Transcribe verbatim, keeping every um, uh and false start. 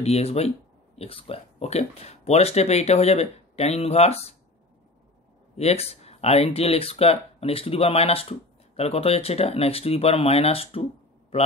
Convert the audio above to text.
Dx by x square okay পরের স্টেপে এইটা হয়ে যাবে tan inverse x আর integral x square মানে x to the power minus two তাহলে কত যাচ্ছে এটা না x to the power minus two.